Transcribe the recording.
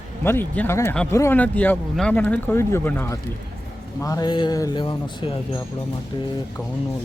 મરી ગયા, કાંઈ સાંભળવા નથી આપવું ના, મને હરખો વિડીયો બનાવવા હતી. મારે લેવાનો છે આજે આપણા માટે ઘઉંનો.